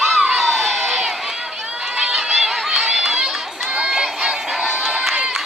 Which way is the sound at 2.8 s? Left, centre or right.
Centre.